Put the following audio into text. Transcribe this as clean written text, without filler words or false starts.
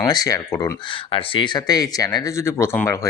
Share করুন। আর সেই সাথে এই চ্যানেলে যদি প্রথমবার হয়ে